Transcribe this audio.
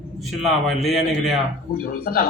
8လပိုင်း4ရက်နေ့ကလေးက အခုကျွန်တော်တို့စက်တ